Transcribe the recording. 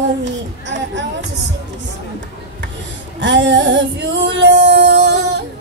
Me. I want to sing this song. I love you, Lord.